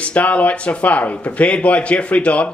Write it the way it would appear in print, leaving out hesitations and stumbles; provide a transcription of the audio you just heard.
Starlight Safari, prepared by Jeffrey Dodd.